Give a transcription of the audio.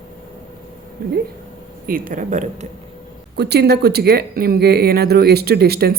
ನೋಡಿ, ಈ ಥರ ಬರುತ್ತೆ. ಕುಚ್ಚಿಂದ ಕುಚ್ಚಿಗೆ ನಿಮಗೆ ಏನಾದರೂ ಎಷ್ಟು ಡಿಸ್ಟೆನ್ಸ್.